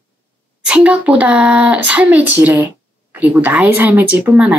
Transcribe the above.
생각보다 삶의 질에 그리고 나의 삶의 질뿐만